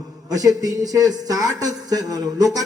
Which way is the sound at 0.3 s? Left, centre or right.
Right.